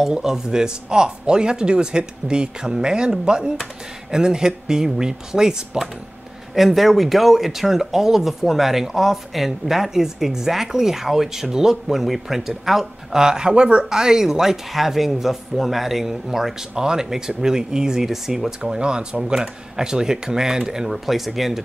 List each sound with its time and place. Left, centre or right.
0.0 s speech: centre